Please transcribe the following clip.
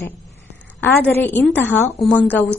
ಆದರೆ ಇಂತಹ ಉಮಂಗ.